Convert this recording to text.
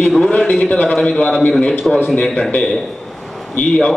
ఈ rural digital academy ద్వారా మీరు నేర్చుకోవాల్సింది ఏంటంటే ఈ.